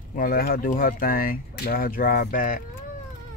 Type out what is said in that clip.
Well, let her do her thing. Let her drive back.